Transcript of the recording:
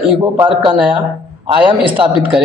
Eco park का नया आयाम स्थापित करे।